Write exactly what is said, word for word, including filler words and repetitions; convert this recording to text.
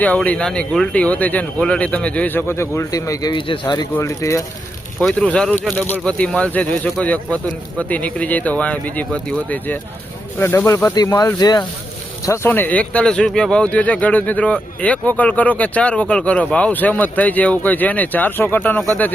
આવડી નાની ગુલટી હોતી છે ને ક્વોલિટી તમે જોઈ શકો છો, ગુલટીમાં કેવી છે, સારી ક્વોલિટી છે. ફોતરું સારું છે, ડબલ પત્તી માલ છે. જોઈ શકો છો, એક પતું પત્તી નીકળી જાય તો વાંહે બીજી પત્તી હોતી છે, એટલે ડબલ પત્તી માલ છે. છસો ને એકતાલીસ રૂપિયા ભાવ થયો છે. ખેડૂત મિત્રો, એક વકલ કરો કે ચાર વકલ કરો, ભાવ સેમ જ થઈ છે, એવું કઈ છે નહીં. ચારસો કટાનો કદાચ.